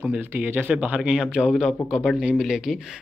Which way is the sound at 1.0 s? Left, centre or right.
Centre.